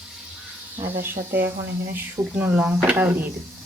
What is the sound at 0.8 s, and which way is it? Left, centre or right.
Speech, right.